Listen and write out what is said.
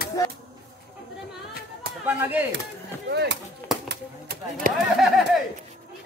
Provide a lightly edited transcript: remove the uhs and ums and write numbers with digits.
Depan lagi.